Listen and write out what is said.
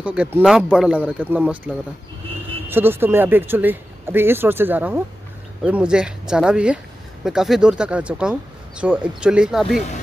देखो कितना बड़ा लग रहा है, कितना मस्त लग रहा है। सो दोस्तों मैं अभी एक्चुअली अभी इस रोड से जा रहा हूँ, अभी मुझे जाना भी है, मैं काफ़ी दूर तक आ चुका हूँ। सो एक्चुअली अभी।